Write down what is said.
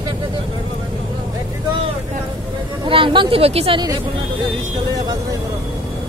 Rang bangti bo kisa ri.